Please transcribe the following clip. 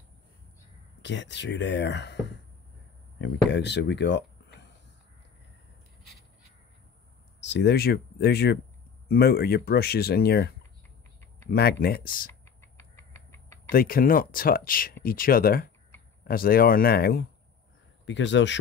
Get through there. There we go. So we got, see, there's your motor, your brushes and your magnets. They cannot touch each other as they are now because they'll short.